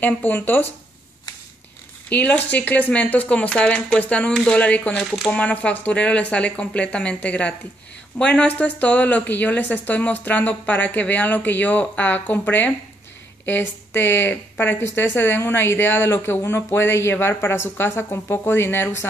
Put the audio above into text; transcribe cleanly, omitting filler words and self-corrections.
En puntos. Y los chicles Mentos, como saben, cuestan $1 y con el cupón manufacturero les sale completamente gratis. Bueno, esto es todo lo que yo les estoy mostrando para que vean lo que yo compré. Para que ustedes se den una idea de lo que uno puede llevar para su casa con poco dinero usando.